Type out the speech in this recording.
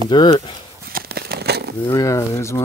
Dirt. There we are. There's one.